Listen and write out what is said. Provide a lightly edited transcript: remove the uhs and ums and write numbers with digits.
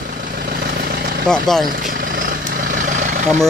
That bank. And we're